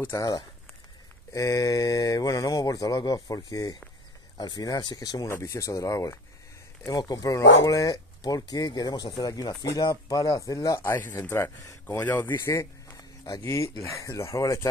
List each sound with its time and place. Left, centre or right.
0.0 s speech: left
1.3 s speech: left
5.3 s speech: left
6.9 s speech: left
10.8 s speech: left
12.4 s speech: left